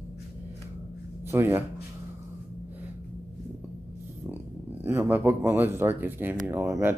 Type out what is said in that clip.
So yeah. You know, my Pokemon Legends Arceus game, you know, I'm at